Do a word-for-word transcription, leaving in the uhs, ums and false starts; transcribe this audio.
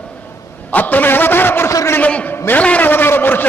அத்தனை அவதார புருஷர்களிலும் மேலான அவதார புருஷர்.